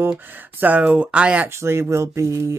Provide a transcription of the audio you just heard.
So I actually will be